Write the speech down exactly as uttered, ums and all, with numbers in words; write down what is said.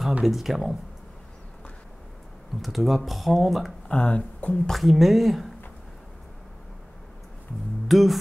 Un médicament. Donc tu dois prendre un comprimé deux.